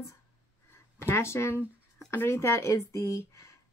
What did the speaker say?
Passion. Underneath that is the